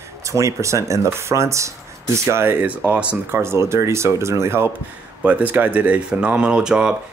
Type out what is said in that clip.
20% in the front. This guy is awesome. The car's a little dirty, so it doesn't really help. But this guy did a phenomenal job.